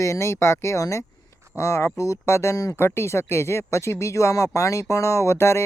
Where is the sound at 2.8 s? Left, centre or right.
Left.